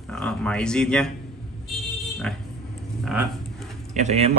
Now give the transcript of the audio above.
Đó, máy zin nhé. Đây. Đó. Em sẽ mở.